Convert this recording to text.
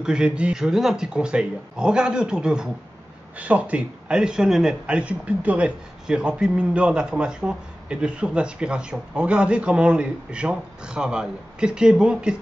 Que j'ai dit, je vous donne un petit conseil. Regardez autour de vous. Sortez, allez sur le net, allez sur Pinterest, c'est rempli de mines d'or d'informations et de sources d'inspiration. Regardez comment les gens travaillent. Qu'est-ce qui est bon, qu'est-ce